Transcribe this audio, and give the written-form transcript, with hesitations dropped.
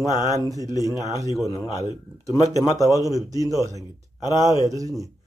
Ng'wan siling asikonon kasit. To make the matter worse ko 15,000 kityo. Arawet isinye.